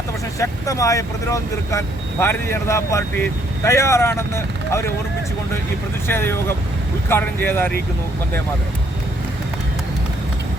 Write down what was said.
പക്ഷേ ശക്തമായ പ്രതിരോധം തീർക്കാൻ ഭാരതീയ ജനതാ പാർട്ടി തയ്യാറാണെന്ന് അവരെ ഓർമ്മിപ്പിച്ചുകൊണ്ട് ഈ പ്രതിഷേധ യോഗം ഉദ്ഘാടനം ചെയ്ത് അറിയിക്കുന്നു. വന്ദേ മാതരം.